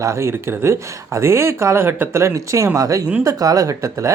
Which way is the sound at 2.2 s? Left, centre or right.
Right.